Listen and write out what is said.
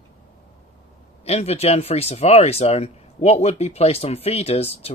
In the Gen 3 Safari Zone, what would be placed on feeders to